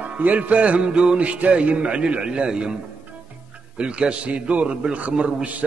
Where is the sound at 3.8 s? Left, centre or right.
Right.